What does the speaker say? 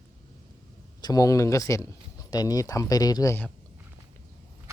ชั่วโมงหนึ่งก็เสร็จ แต่นี้ทำไปเรื่อยๆครับ